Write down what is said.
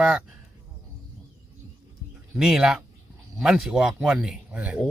ว่า นี่ละมันสิออกงวดนี่ว่าซั่น โอ